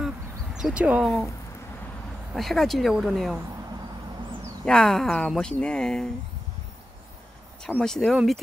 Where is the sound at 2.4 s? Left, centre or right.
Centre.